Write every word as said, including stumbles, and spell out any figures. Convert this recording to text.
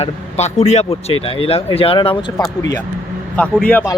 আর পাকুড়িয়া পড়ছে এটা, এই এই জায়গাটার নাম হচ্ছে পাকুড়িয়া, পাকুড়িয়া।